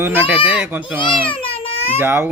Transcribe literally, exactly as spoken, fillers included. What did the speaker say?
ఉన్నట్టయితే కొంచెం జావ.